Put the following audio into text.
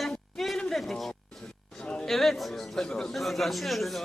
Gitmeyelim dedik. Evet. Hızlı geçiyoruz.